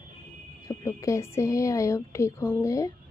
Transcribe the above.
आप लोग कैसे हैं? I hope ठीक होंगे।